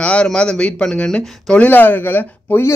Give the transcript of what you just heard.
6 மாதம் வெயிட் பண்ணுங்கன்னு தொழிலாளர்களை பொய்ய.